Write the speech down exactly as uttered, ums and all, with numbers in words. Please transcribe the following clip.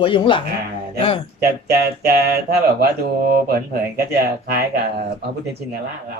อยู่ข้างหลัง อ่าจะ อ่า จะจะจะถ้าแบบว่าดูเผินๆก็จะคล้ายกับพระพุทธชินราชเรา